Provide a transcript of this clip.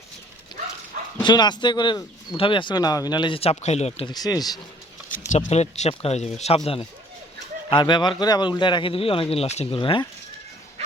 শুন, আস্তে করে উঠাবি, আস্তে করে নামাবি, নাহলে যে চাপ খাইলো একটা, দেখছিস? চাপ খেলে চাপ খাওয়া হয়ে যাবে, সাবধানে। আর ব্যবহার করে আবার উল্টায় রাখিয়ে দিবি, অনেকদিন লাস্টিং করবে। হ্যাঁ।